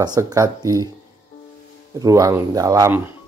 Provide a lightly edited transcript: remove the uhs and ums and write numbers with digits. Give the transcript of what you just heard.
Sekat di ruang dalam.